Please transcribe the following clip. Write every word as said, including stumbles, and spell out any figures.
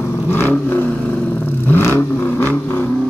(no speech)